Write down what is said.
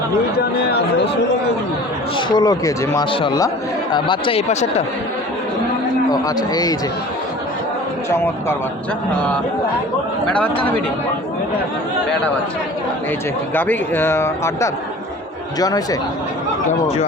দুইটা নে আছে 16 কেজি। 16 কেজি, মার্শাল্লাহ। বাচ্চা এই পাশেরটা? ও আচ্ছা, এই যে চমৎকার বাচ্চা। বেটা বাচ্চা না বেটি? বেটা বাচ্চা। এই যে গাভী, আট দাঁত জোয়ান হয়েছে?